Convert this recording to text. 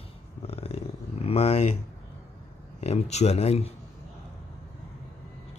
Đấy, mai em chuyển anh.